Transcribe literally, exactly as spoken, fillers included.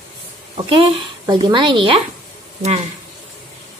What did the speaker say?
Oke, bagaimana ini ya? Nah,